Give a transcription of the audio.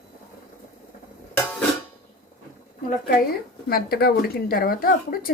ములక్కాయ మెత్తగా ఉడికిన తర్వాత అప్పుడు.